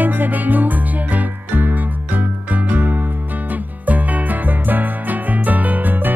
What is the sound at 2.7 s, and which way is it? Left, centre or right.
Music, right.